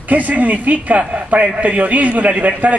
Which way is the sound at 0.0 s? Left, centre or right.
Right.